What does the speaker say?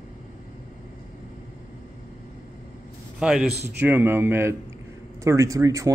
Hi, this is Jim. I'm at 3320